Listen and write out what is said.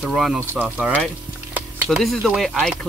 Serrano sauce, all right? So this is the way I